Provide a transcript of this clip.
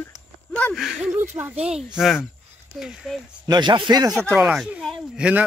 Mano, lembra a última vez? É. Nós já fez essa trollagem. Renan,